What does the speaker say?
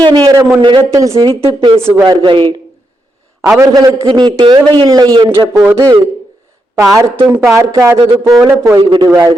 நேரம் உன்னிடத்தில் சிரித்து பேசுவார்கள். அவர்களுக்கு நீ தேவையில்லை என்ற போது பார்த்தும் பார்க்காதது போல போய்விடுவார்கள்.